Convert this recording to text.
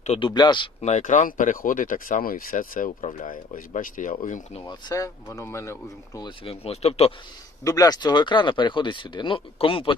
То дубляж на екран переходить так само і все це управляє. Ось бачите, я увімкнув оце, воно в мене увімкнулося, увімкнулося. Тобто дубляж цього екрана переходить сюди. Ну, кому